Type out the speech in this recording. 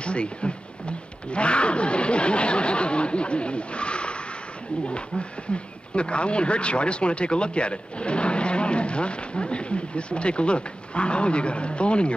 See. Look, I won't hurt you. I just want to take a look at it. Huh? Just take a look. Oh, you got a thorn in your